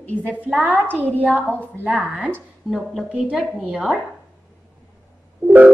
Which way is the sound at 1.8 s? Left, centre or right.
Centre.